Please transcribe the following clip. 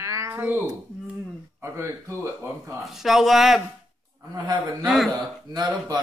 Two. I got two at one time. So good. I'm gonna have another butter.